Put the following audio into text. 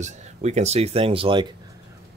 We can see things like